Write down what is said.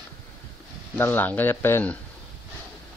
ด้านหลังก็จะเป็น